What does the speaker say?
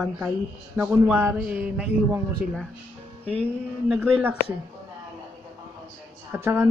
Bantay na kunwari eh, naiwan ko sila. Eh, nag-relax eh. At saka.